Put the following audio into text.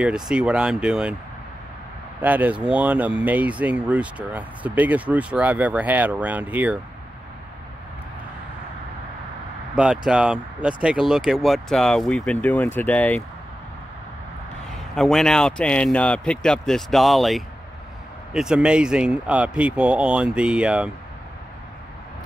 Here to see what I'm doing. That is one amazing rooster. It's the biggest rooster I've ever had around here. But let's take a look at what we've been doing today. I went out and picked up this dolly. It's amazing, people on the